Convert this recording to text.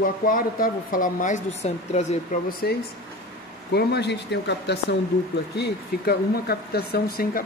Aquário, tá? Vou falar mais do sump traseiro para vocês. Como a gente tem uma captação dupla aqui, fica uma captação sem